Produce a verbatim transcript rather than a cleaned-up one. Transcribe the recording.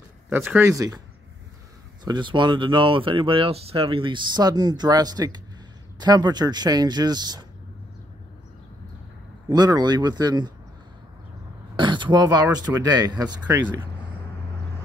That's crazy. So I just wanted to know if anybody else is having these sudden drastic temperature changes literally within twelve hours to a day. That's crazy.